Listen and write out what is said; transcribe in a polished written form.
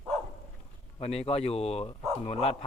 วันนี้ก็อยู่ถนนลาดพร้าว